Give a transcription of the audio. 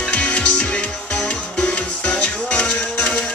Sitting alone inside your head.